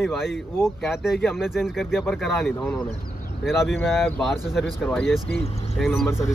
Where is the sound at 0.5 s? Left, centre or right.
Centre.